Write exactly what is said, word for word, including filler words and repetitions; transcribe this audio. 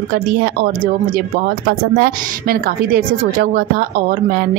कर दी है और जो मुझे बहुत पसंद है। मैंने काफ़ी देर से सोचा हुआ था और मैंने।